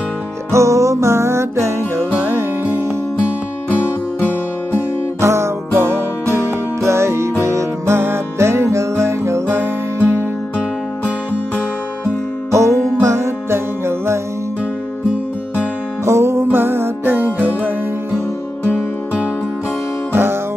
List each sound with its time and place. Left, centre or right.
0.5 s music: right
5.2 s music: right
12.4 s music: right
16.1 s music: right
20.1 s music: right